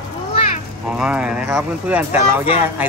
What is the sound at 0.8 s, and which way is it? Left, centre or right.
Speech, centre.